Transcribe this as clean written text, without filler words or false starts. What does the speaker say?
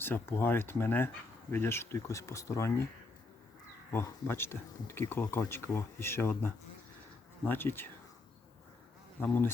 Все, пугають мене, видять, що тут якось посторонні. О, бачите, там такий колокольчик, о, і ще одна. Значить, нам вони.